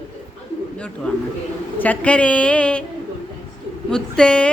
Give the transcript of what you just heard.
ഇങ്ങോട്ട് വാ ചക്കരേ മുത്തേ.